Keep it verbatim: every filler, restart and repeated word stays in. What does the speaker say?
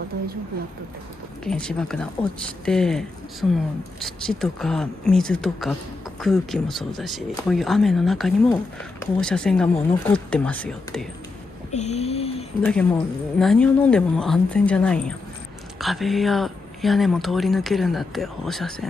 大丈夫やったってこと？原子爆弾落ちて、その土とか水とか空気もそうだし、こういう雨の中にも放射線がもう残ってますよっていう。えー、だけどもう何を飲んでももう安全じゃないんや。壁や屋根も通り抜けるんだって、放射線。